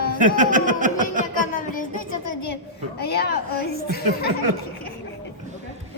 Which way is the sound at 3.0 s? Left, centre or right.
Left.